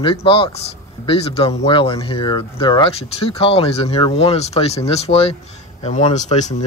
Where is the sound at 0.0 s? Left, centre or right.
Centre.